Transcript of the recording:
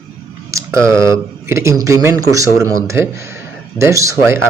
এটা ইমপ্লিমেন্ট করছে ওর মধ্যে। That's why.